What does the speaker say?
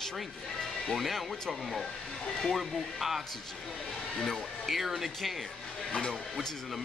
Shrinking. Well, now we're talking about portable oxygen, you know, air in a can, you know, which is an